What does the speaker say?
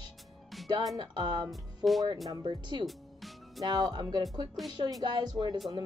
Done for number 2. Now I'm going to quickly show you guys where it is on the